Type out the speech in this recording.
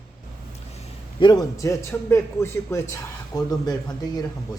여러분, 제 1199회차 골든벨 판때기를 한번.